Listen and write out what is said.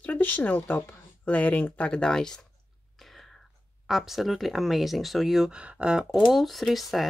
Traditional top layering tuck dies. Absolutely amazing. So you all three sets.